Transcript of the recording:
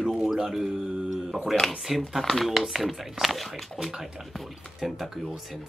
フローラル、これ洗濯用洗剤ですね。はい、ここに書いてある通り、洗濯用洗